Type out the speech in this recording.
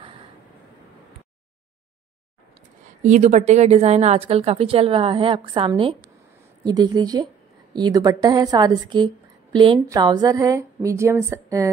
ये दुपट्टे का डिज़ाइन आजकल काफ़ी चल रहा है आपके सामने, ये देख लीजिए। ये दुपट्टा है, साथ इसके प्लेन ट्राउज़र है, मीडियम।